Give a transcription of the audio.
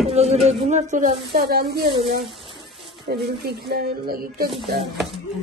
লগে রেগুলার তো রান্দিয়া না, শরীর ঠিক না, এর লাগি একটা কিতা।